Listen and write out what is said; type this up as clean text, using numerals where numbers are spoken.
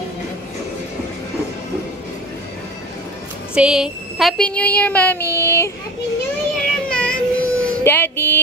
Say, Happy New Year, Mommy! Happy New Year, Mommy! Daddy!